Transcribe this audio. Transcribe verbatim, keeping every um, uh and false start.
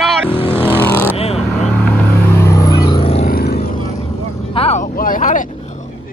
Damn, bro. How? Like, how that?